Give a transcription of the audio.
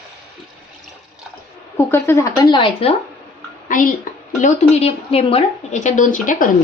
कुकरचं झाकण लावायचं आणि low to medium फ्लेमवर याच्या 2 शिट्या करून.